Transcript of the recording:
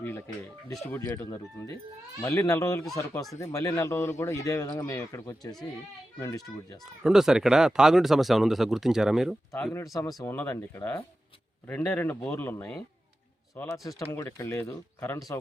వీళ్ళకి డిస్ట్రిబ్యూట్ చేయడం జరుగుతుంది. మళ్ళీ నెల రోజులకి సరుకు వస్తుంది. మళ్ళీ నెల రోజులు కూడా ఇదే విధంగా మేము ఇక్కడికి వచ్చేసి మేము డిస్ట్రిబ్యూట్ చేస్తాం. రెండో సార్, ఇక్కడ తాగునీటి సమస్య ఏమైనా ఉందా సార్, గుర్తించారా మీరు? తాగునీటి సమస్య ఉన్నదండి. ఇక్కడ రెండే రెండు బోర్లు ఉన్నాయి. సోలార్ సిస్టమ్ కూడా ఇక్కడ లేదు. కరెంట్.